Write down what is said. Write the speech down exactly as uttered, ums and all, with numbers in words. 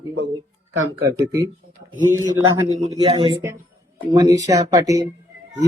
बघू काम करते ती. ही लहान मुलगी आहे मनीषा पाटील. ही.